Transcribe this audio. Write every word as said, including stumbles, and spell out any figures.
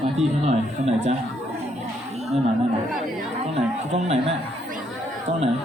มาพี่เขาหน่อยคนไหนจ๊ะ แม่มาแม่มากล้องไหนกล้องไหนแม่ กล้องไหน